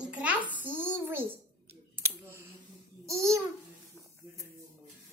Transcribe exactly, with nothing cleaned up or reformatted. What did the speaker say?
И красивый. И.